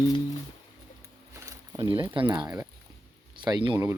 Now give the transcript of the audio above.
อันนี้แหละทางหน้าแหละ ใส่โยนลงไป